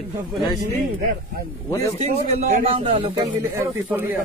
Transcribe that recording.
Nicely. These things will know among the local village people here.